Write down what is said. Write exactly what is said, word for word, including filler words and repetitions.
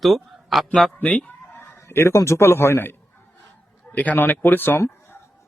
তো আপনা আপনি এরকম ঝোপালো হয় নাই, এখানে অনেক পরিশ্রম।